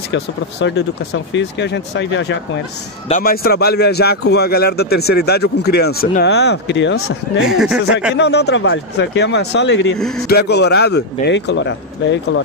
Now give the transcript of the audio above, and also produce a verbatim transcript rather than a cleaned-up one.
Eu sou professor de educação física e a gente sai viajar com eles. Dá mais trabalho viajar com a galera da terceira idade ou com criança? Não, criança. Nem, esses aqui não dão trabalho. Isso aqui é uma só alegria. Tu é colorado? Bem colorado, bem colorado.